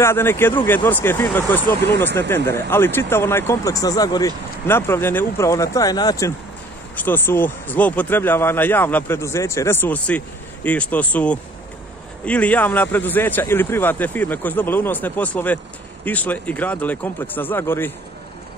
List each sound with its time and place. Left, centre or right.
0.0 s speech: centre
1.9 s speech: right
2.1 s speech: centre